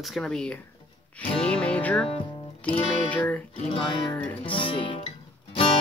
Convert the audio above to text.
It's going to be G major, D major, E minor, and C.